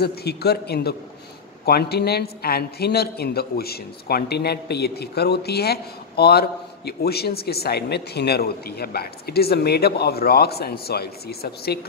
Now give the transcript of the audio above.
Thicker in the continents and thinner in the oceans. Continent पे ये thicker होती है और ये ओशियंस के साइड में थिनर होती है beds. It is made up of rocks and soils. ये सबसे